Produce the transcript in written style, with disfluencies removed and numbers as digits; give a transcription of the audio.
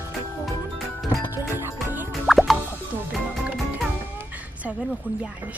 ทุกคน เจลลี่หลับแล้ว ขอตัวไปนอนก่อนนะคะ ใส่แว่นของคุณยายเลย